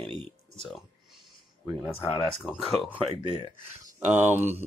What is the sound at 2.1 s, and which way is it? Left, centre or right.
Speech, centre.